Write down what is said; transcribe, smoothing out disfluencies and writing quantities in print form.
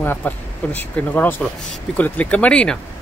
Che non conoscono, piccola telecamerina.